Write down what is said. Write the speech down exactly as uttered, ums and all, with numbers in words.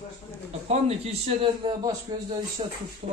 Парник ишe dediler, baş gözler işe tuttular.